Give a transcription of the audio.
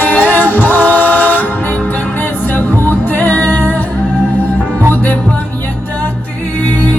Небо ненька не забуде, буде пам'ятати.